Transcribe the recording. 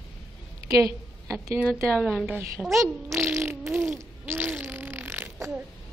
¿Qué? A ti no te hablan, Rashad.